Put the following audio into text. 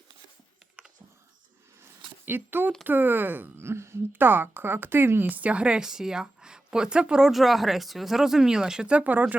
І тут так, активність, агресія. Це породжує агресію. Зрозуміло, що це породжує.